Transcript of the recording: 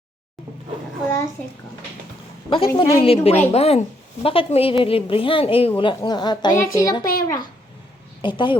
Kaklase ko. Bakit mo lilibrehan? Bakit mo ililibrehan? Eh, wala nga tayong Wala sila pera. Pera. Eh, tayo.